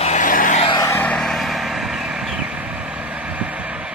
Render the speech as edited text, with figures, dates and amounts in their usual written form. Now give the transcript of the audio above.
(no speech)